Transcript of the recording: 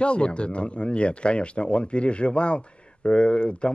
Вот это? Ну, нет, конечно, он переживал. Там.